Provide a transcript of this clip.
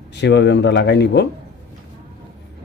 সেভাবে আমরা লাগাই নিব।